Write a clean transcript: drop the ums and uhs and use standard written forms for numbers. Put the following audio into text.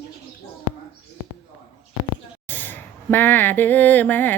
มาเด้อ มา